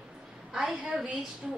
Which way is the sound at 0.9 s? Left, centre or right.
Centre.